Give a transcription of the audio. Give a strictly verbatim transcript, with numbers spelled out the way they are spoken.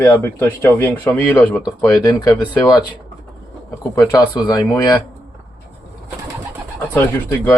Aby ktoś chciał większą ilość, bo to w pojedynkę wysyłać, a kupę czasu zajmuje. A coś już tych gołębi.